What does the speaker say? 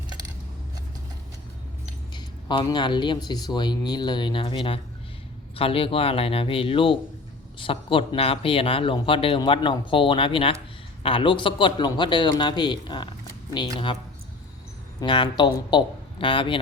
พร้อมงานเลี่ยมสวยๆอย่างนี้เลยนะพี่นะ เขาเรียกว่าอะไรนะพี่ลูกสะกดนะพี่นะหลวงพ่อเดิมวัดหนองโพนะพี่นะ ลูกสะกดหลวงพ่อเดิมนะพี่ นี่นะครับ งานตรงปกนะพี่